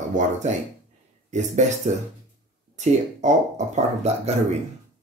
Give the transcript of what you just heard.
water tank, it's best to take out a part of that guttering.